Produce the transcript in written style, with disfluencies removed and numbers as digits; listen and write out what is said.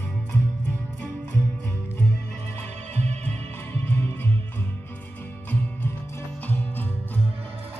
(no speech)